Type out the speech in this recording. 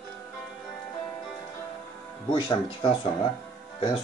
Bu işlem bittikten sonra en